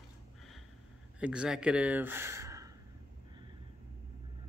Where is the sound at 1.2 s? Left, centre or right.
Centre.